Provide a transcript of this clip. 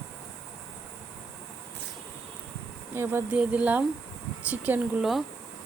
এবার দিয়ে দিলাম চিকেনগুলো।